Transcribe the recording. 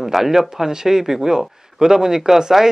날렵한 쉐입이고요. 그러다 보니까 사이즈